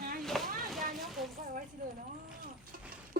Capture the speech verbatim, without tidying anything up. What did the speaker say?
ยาย้อมผมค่อยไว้สิเลยเนาะ